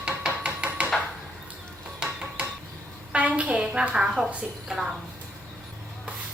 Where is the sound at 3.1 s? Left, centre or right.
Right; by 5.0 s centre.